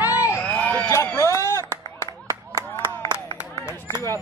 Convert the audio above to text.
Good job, Brooke! There's two out.